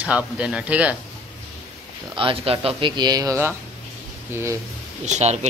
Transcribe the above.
छाप देना, ठीक है। तो आज का टॉपिक यही होगा कि शार्पी।